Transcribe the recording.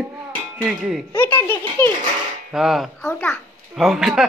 কি, কি? এটা দেখেছি। হ্যাঁ। ওটা। ওটা।